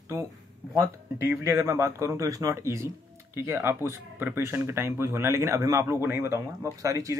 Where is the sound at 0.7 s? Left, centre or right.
Centre.